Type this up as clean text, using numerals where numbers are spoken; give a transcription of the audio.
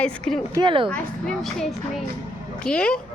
Ice cream কি হলো? Ice cream শেষ নেই। কি?